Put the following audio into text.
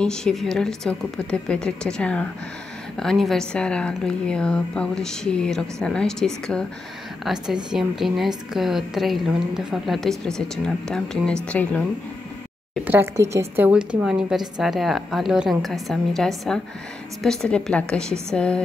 Și Viorel se ocupă de petrecerea aniversara lui Paul și Roxana. Știți că astăzi împlinesc 3 luni, de fapt la 12 noaptea împlinesc 3 luni. Practic este ultima aniversare a lor în casa Mireasa. Sper să le placă și să